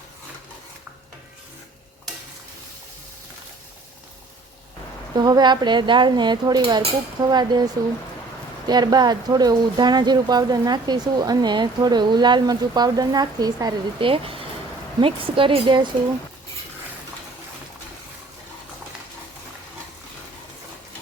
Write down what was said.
તો હવે આપણે દાળને થોડીવાર કૂક થવા દેશું. ત્યારબાદ થોડું એવું ધાણા જીરું પાવડર નાખીશું અને થોડું એવું લાલ મરચું પાવડર નાખી સારી રીતે મિક્સ કરી દેશું.